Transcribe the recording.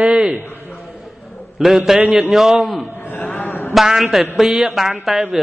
ឮទេញាតិញោម? បានតែពៀបានតែ។